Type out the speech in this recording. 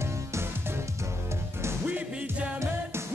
We be jamming.